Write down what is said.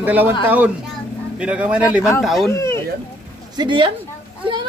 2 taon. Pinakamay na 5 taon. Si Dian? Si ano?